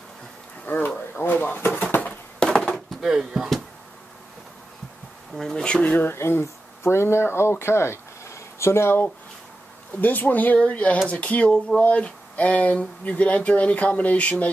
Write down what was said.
Alright, hold on. There you go. Let me make sure you're in frame there. Okay. So now, this one here, it has a key override, and you can enter any combination that